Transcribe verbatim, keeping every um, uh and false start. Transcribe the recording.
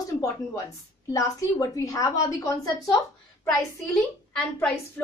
Important ones. Lastly, what we have are the concepts of price ceiling and price floor.